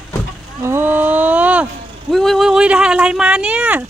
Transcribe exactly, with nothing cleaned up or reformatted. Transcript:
โอ้ อุ้ยอุ้ยอุ้ยอุ้ยได้อะไรมาเนี่ย